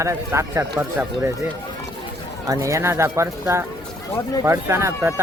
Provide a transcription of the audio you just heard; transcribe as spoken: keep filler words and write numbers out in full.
સાક્ષાત પરસા પૂરે છે અને એના જ આ પરસા પરસાના પ્રતાપ.